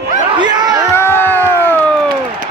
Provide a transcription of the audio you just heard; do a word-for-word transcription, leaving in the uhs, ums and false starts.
Ja!